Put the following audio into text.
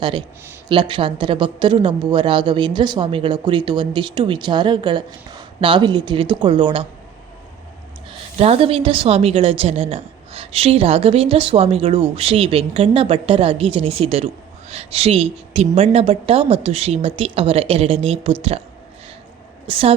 ಲಕ್ಷಾಂತರ ಭಕ್ತರು ನಂಬುವ ರಾಘವೇಂದ್ರ ಸ್ವಾಮಿಗಳ ಕುರಿತು ಒಂದಿಷ್ಟು ವಿಚಾರಗಳ ನಾವಿಲ್ಲಿ ತಿಳಿದುಕೊಳ್ಳೋಣ. ರಾಘವೇಂದ್ರ ಸ್ವಾಮಿಗಳ ಜನನ. ಶ್ರೀ ರಾಘವೇಂದ್ರ ಸ್ವಾಮಿಗಳು ಶ್ರೀ ವೆಂಕಣ್ಣ ಭಟ್ಟರಾಗಿ ಜನಿಸಿದರು. ಶ್ರೀ ತಿಮ್ಮಣ್ಣ ಭಟ್ಟ ಮತ್ತು ಶ್ರೀಮತಿ ಅವರ ಎರಡನೇ ಪುತ್ರ.